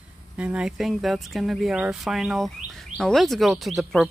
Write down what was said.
And I think that's gonna be our final. Now let's go to the purple.